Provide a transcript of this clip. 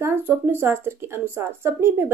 स्वप्न शास्त्र के अनुसार सपने में।